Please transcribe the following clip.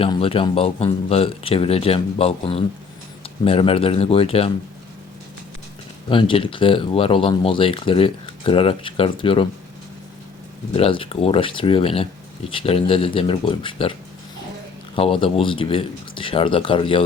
Camlı cam balkonda çevireceğim, balkonun mermerlerini koyacağım. Öncelikle var olan mozaikleri kırarak çıkartıyorum. Birazcık uğraştırıyor beni. İçlerinde de demir koymuşlar. Havada buz gibi, dışarıda kar yağıyor.